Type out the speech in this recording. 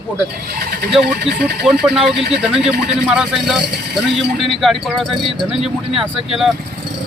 कोर्टात. उद्या उठकी सूट कोण पण नाव गेली की धनंजय मुंडेंनी मारायला सांगितलं, धनंजय मुंडेंनी गाडी पकडायला सांगितली, धनंजय मुंडेंनी असं केलं.